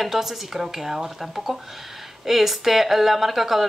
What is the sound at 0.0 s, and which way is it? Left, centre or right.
Speech, centre.